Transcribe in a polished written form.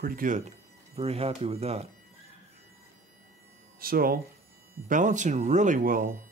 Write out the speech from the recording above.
Pretty good. Very happy with that. So, balancing really well.